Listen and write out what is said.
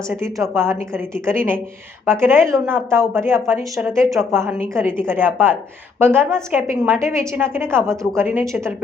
પાસેથી ટ્રક વાહનની ખરીદી કરીને બાકી રહેલ લોનના હપ્તાઓ ભરી આપવાની શરતે ટ્રક વાહનની ખરીદી કર્યા બાદ બંગાળમાં સ્ક્રેપિંગ માટે વેચી નાખીને કાવતરું કરીને છેતરપિંડી.